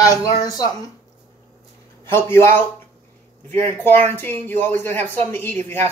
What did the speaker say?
Guys learn something, help you out. If you're in quarantine, you always gonna have something to eat if you have.